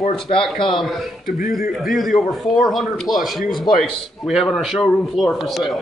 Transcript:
Sports.com to view the over 400 plus used bikes we have on our showroom floor for sale.